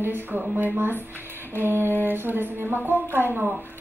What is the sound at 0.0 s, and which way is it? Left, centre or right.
Music, right.